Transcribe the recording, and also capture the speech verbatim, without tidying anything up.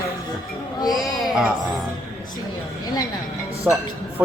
Yes. Ah, ah. So yun, yun lang naman. So, for